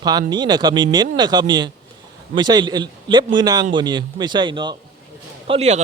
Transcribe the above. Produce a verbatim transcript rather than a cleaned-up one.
พานนี้นะครับนี่เน้นนะครับนี่ ไม่ใช่เล็บมือนางบ่นี่ไม่ใช่เนาะ เขาเรียก